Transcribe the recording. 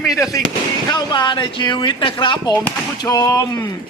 มีแต่สิ่งดีเข้ามาในชีวิตนะครับผมท่านผู้ชม